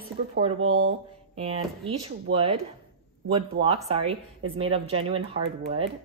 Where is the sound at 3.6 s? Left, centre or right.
Centre.